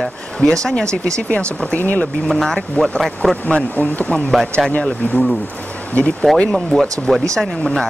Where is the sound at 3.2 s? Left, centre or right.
Centre.